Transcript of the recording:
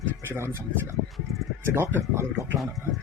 പക്ഷേ ആരും സമ്മതിച്ചില്ല. ഡോക്ടർ, ആളൊരു ഡോക്ടറാണ്.